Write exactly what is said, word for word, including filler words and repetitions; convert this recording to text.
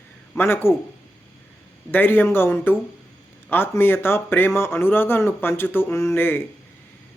మనకు ధైర్యంగా ఉంటూ ఆత్మీయత, ప్రేమ, అనురాగాలను పంచుతూ ఉండే.